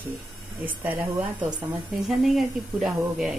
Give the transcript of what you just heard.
इस तरह हुआ तो समझ में जानेगा कि पूरा हो गया।